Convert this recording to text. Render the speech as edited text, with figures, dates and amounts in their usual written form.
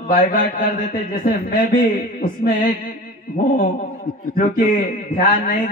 Boycott कर देते, जैसे मैं भी उसमें एक हूँ जो कि ध्यान नहीं।